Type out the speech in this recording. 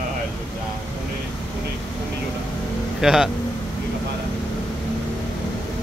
หยุดยาวพรุ่งนี้หยุดอ่ะ พรุ่งนี้กลับบ้านแล้ว